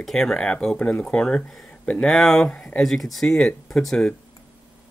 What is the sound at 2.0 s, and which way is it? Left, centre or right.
Speech, centre.